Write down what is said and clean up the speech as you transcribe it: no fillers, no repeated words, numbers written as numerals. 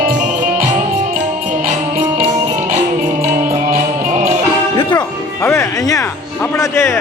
મિત્રો, હવે અહીંયા આપણા જે